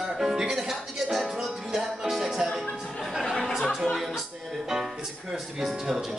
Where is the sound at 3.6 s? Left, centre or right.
Centre.